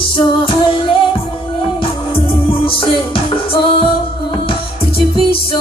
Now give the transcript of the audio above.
So heartless? Oh, could you be so?